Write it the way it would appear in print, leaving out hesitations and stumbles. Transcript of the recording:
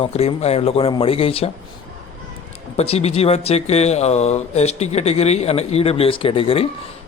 નોકરી એ લોકોને મળી ગઈ છે. પછી બીજી વાત છે કે એસટી કેટેગરી અને ઈડબ્લ્યુએસ કેટેગરી.